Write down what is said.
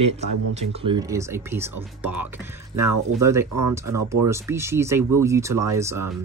Bit that I want to include is a piece of bark. Now, although they aren't an arboreal species, they will utilize